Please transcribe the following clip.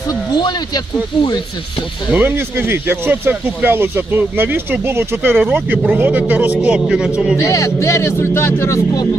Футболять, як купується все це. Ну ви мені скажіть, якщо це куплялося, то навіщо було 4 роки проводити розкопки на цьому місці? Де результати розкопок?